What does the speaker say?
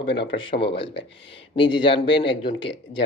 আপনার সম্ভব আসবে। নিজে জানবেন, একজনকে।